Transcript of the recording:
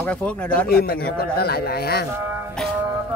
Cái phước nó đến im mình không có trở lại lại ha.